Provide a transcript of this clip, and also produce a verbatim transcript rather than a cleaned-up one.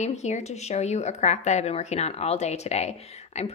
I'm here to show you a craft that I've been working on all day today. I'm